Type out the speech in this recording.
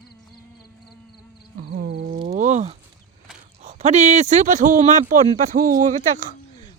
โอ้โห พอดีซื้อปลาทูมาป่นปลาทูก็จะ